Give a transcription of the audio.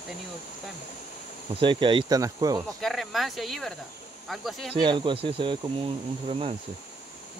Tenido. O sea que ahí están las cuevas. Como que remance ahí, ¿verdad? Algo así. Sí, algo así se ve como un remance.